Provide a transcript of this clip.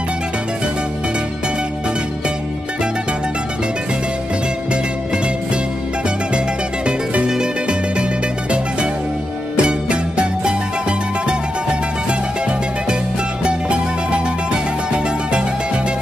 (no speech)